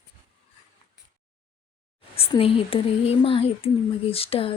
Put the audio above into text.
ಸ್ನೇಹಿತರೆ, ಈ ಮಾಹಿತಿ ನಿಮಗೆ ಇಷ್ಟ.